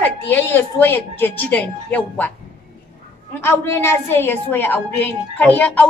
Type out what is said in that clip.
Da ya zo ya ji da ni, yauwa. In aure na zai ya zo ya aure ni. Kar ya.